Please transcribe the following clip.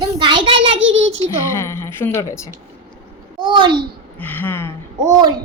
একদম গায়ে গায়ে লাগিয়ে দিয়েছি তো। হ্যাঁ হ্যাঁ, সুন্দর হয়েছে। ওল। হ্যাঁ। ওল।